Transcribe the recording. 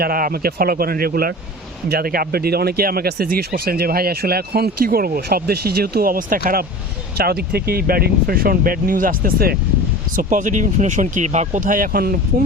যারা আমাকে ফলো করেন রেগুলার, যাদেরকে আপডেট দিতে, অনেকে আমার কাছে জিজ্ঞেস করছেন যে ভাই আসলে এখন কি করব, সব দেশেই যেহেতু অবস্থা খারাপ, চারিদিক থেকেই bad information, bad news আসতেছে, so positive information কি বা কোথায় এখন কোন